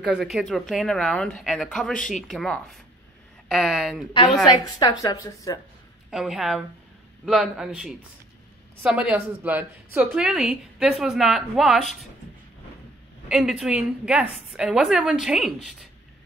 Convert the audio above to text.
Because the kids were playing around and the cover sheet came off. And I was like, stop, stop, stop, stop. And we have blood on the sheets. Somebody else's blood. So clearly this was not washed in between guests and it wasn't even changed.